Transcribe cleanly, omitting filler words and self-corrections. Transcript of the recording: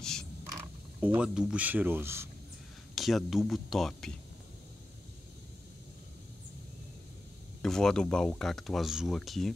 O adubo cheiroso. Que adubo top. Eu vou adubar o cacto azul aqui.